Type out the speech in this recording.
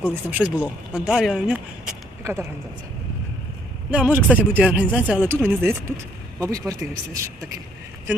Колись там щось було. Антарія, ні? Яка та організація? Да, може, кстати, бути і організація, але тут, мені здається, тут, мабуть, квартири все ж таки.